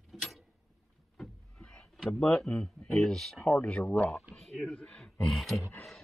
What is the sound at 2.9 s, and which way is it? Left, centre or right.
Speech, centre.